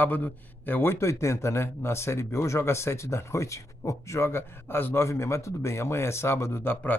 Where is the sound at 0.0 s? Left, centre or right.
Left.